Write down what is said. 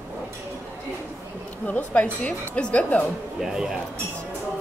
A little spicy. It's good though. Yeah.